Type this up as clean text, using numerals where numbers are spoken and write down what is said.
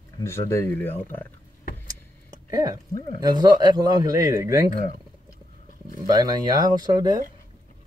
Dus dat deden jullie altijd. Ja. Dat is wel echt lang geleden. Ik denk bijna een jaar of zo daar.